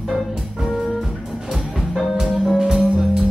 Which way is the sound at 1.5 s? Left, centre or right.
Centre.